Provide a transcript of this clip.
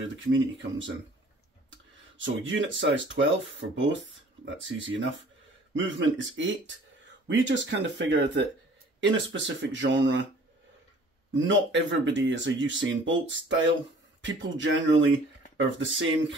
The community comes in. So unit size 12 for both, that's easy enough. Movement is 8. We just kind of figure that in a specific genre, not everybody is a Usain Bolt style. People generally are of the same